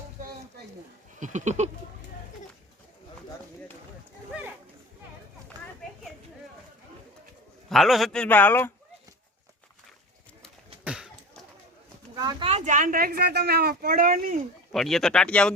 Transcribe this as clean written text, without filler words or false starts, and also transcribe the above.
હાલો સતીશભાઈ, હાલો. કાકા, ધ્યાન રાખજો, તમે આમાં પડો નહીં. પડીએ તો ટાટિયા.